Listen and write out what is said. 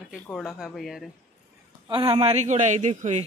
के घोड़ा का भैया रे। और हमारी गुड़ाई देखो ये।